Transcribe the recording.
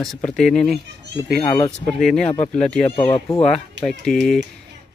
Seperti ini nih, lebih alot seperti ini apabila dia bawa buah, baik di